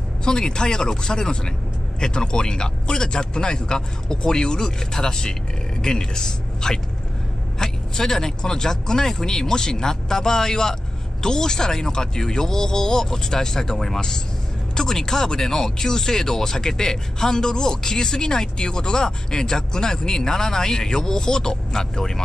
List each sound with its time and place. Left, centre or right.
0.2 s speech: left